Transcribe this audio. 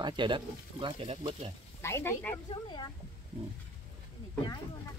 Quá trời đất, quá trời đất bít rồi. Đẩy đẩy đẩy xuống đi anh. Ừ. Cái này cháy quá.